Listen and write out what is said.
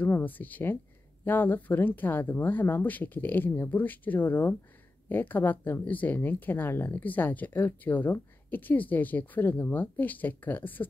Durmaması için yağlı fırın kağıdımı hemen bu şekilde elimle buruşturuyorum ve kabaklarımın üzerinin kenarlarını güzelce örtüyorum. 200 derecelik fırınımı 5 dakika ısıtıyorum.